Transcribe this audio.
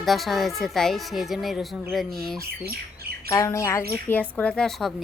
দশা হয়েছে, তাই সেই জন্যই রসুনগুলো নিয়ে এসেছি, কারণ ওই আসবে পেঁয়াজ করাতে আর সব।